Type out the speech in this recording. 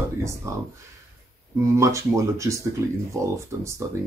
Studies are much more logistically involved than studying.